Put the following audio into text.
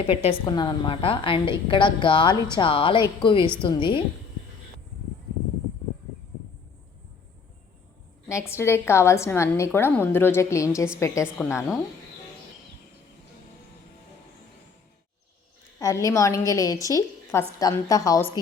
పెట్టేసుకున్నాను అనమాట. అండ్ ఇక్కడ గాలి చాలా ఎక్కువ వేస్తుంది. నెక్స్ట్ డే కావాల్సినవన్నీ కూడా ముందు రోజే క్లీన్ చేసి పెట్టేసుకున్నాను. ఎర్లీ మార్నింగే లేచి ఫస్ట్ అంతా హౌస్.